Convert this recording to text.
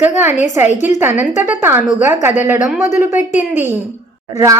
ఎక్కగానే సైకిల్ తనంతట తానుగా కదలడం మొదలుపెట్టింది.